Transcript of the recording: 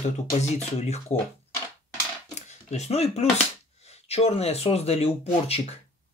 Эту позицию легко. То есть, ну и плюс черные создали упорчик.